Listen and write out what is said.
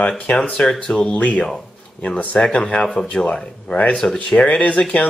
Cancer to Leo in the second half of July, right? So the Chariot is a